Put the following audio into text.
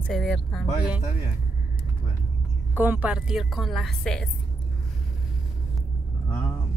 Ceder también. Vaya, está bien. Bueno. Compartir con la Ceci. Ah.